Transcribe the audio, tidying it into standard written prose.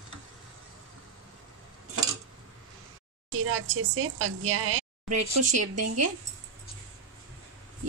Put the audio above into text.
शीरा अच्छे से पक गया है। ब्रेड को शेप देंगे।